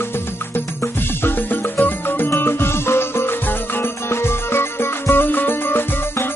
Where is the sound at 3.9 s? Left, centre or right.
Left.